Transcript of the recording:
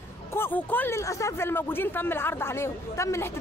وكل الأساتذة اللي موجودين تم العرض عليهم، تم الاحتجاج.